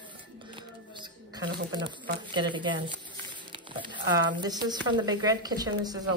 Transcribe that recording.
Just kind of hoping to get it again. But, this is from the Big Red Kitchen. This is a